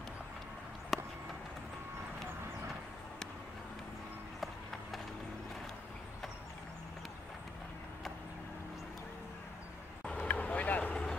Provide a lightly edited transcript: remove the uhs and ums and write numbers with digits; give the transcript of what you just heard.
Oynar.